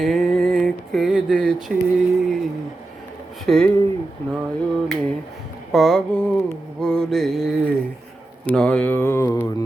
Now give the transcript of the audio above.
কেঁদেছি, সেই নয়নে পাবো বলে নয়ন।